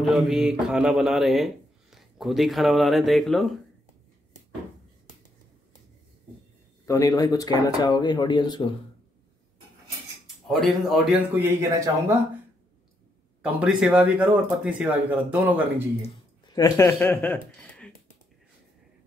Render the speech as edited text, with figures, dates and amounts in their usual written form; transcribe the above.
जो अभी खाना बना रहे हैं, खुद ही खाना बना रहे हैं, देख लो। तो अनिल भाई कुछ कहना चाहोगे ऑडियंस को? ऑडियंस को यही कहना चाहूंगा, कंपनी सेवा भी करो और पत्नी सेवा भी करो, दोनों करनी चाहिए।